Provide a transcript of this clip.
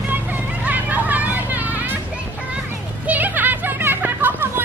พี่คะช่วยด้วยค่ะเขาขโมย